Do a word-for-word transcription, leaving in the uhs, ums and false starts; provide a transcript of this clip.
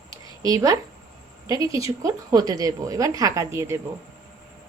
এইবার এটাকে কিছুক্ষণ হতে দেব। এবার ঢাকা দিয়ে দেব।